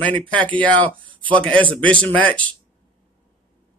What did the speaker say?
Manny Pacquiao fucking exhibition match.